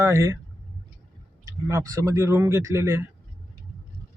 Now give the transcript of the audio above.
आहे. म्हापसामध्ये रूम घेतलेले आहे.